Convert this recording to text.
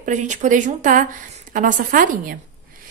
Pra gente poder juntar a nossa farinha.